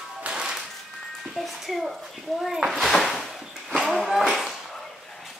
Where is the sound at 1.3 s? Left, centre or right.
Centre.